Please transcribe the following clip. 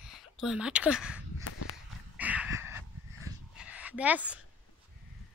To je mačka. Gde si?